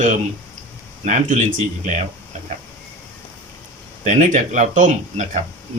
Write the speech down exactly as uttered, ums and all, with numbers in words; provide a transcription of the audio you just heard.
ติม น้ำจุลินทรีย์อีกแล้วนะครับ แต่เนื่องจากเราต้มนะครับ